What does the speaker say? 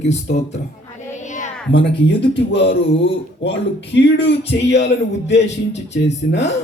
స్తోత్రం. మనకి ఎదుటి వారు వాళ్ళు కీడు చెయ్యాలని ఉద్దేశించి చేసిన.